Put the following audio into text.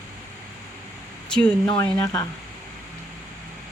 ชื้นหน่อยนะคะ